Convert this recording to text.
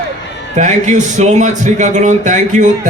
Thank you so much, Srikakulam. Thank you.